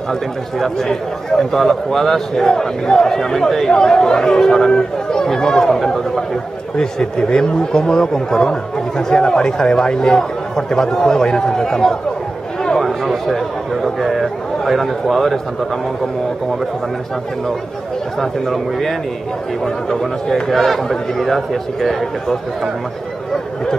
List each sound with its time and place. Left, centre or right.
0.1 s speech: centre
2.4 s speech: centre
12.7 s a man's voice: centre
18.2 s a man's voice: centre
20.2 s speech: centre